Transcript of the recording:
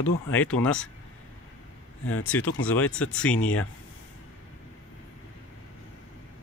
А это у нас цветок называется циния.